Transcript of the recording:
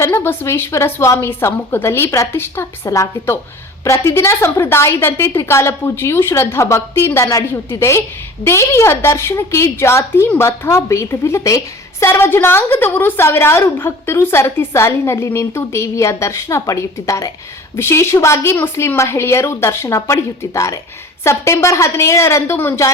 ಚನ್ನಬಸವೇಶ್ವರ ಸ್ವಾಮಿ ಸಮ್ಮುಖದಲ್ಲಿ ಪ್ರತಿಷ್ಠಾಪಿಸಲಾಗಿತ್ತು. ಪ್ರತಿದಿನ ಸಂಪ್ರದಾಯದಂತೆ ತ್ರಿಕಾಲ ಪೂಜೆಯು ಶ್ರದ್ಧಾ ಭಕ್ತಿಯಿಂದ ನಡೆಯುತ್ತಿದೆ. ದೇವಿಯ ದರ್ಶನಕ್ಕೆ ಜಾತಿ ಮತ ಭೇದವಿಲ್ಲದೆ ಸರ್ವ ಜನಾಂಗದವರು, ಸಾವಿರಾರು ಭಕ್ತರು ಸರತಿ ಸಾಲಿನಲ್ಲಿ ನಿಂತು ದೇವಿಯ ದರ್ಶನ ಪಡೆಯುತ್ತಿದ್ದಾರೆ. ವಿಶೇಷವಾಗಿ ಮುಸ್ಲಿಂ ಮಹಿಳೆಯರು ದರ್ಶನ ಪಡೆಯುತ್ತಿದ್ದಾರೆ. ಸೆಪ್ಟೆಂಬರ್ 17ರಂದು ಮುಂಜಾನೆ.